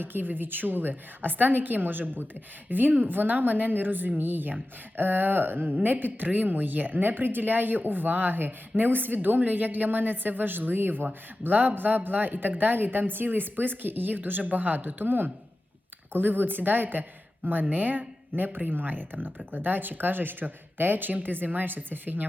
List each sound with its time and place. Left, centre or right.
0.0 s a woman's voice: right